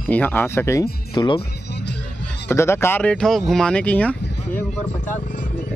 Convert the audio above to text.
यहाँ आ सके तू लोग। तो दादा का रेट हो घुमाने की यहाँ? एक ऊपर 50।